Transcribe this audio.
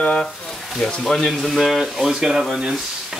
You got some onions in there. Always got to have onions.